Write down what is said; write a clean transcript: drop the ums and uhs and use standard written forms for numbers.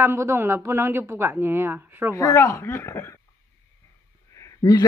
干不动了，不能就不管您呀，是不？是啊，是。你。